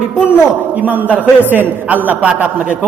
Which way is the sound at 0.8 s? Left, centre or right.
Right.